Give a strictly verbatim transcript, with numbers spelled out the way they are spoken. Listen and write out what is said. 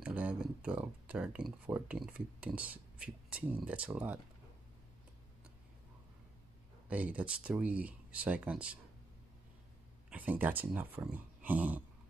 eleven, twelve, thirteen, fourteen, fifteen, fifteen. That's a lot. Hey, that's three seconds. I think that's enough for me.